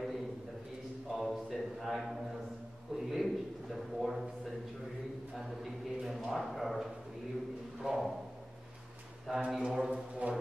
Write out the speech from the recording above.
The feast of Saint Agnes, who lived in the 4th century and became a martyr, who lived in Rome. Thank Lord for